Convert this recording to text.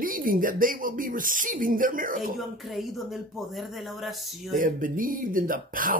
Believing that they will be receiving their miracle. Ellos han creído en el poder de la oración. They have believed in the power.